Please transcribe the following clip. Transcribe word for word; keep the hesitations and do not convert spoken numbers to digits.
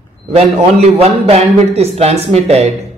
When only one bandwidth is transmitted,